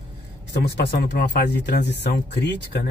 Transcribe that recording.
Estamos passando por uma fase de transição crítica, né?